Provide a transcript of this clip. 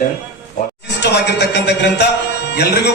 ವಿಶಿಷ್ಟವಾಗಿರ್ತಕ್ಕಂಥ ಗ್ರಂಥ ಎಲ್ರಿಗೂ.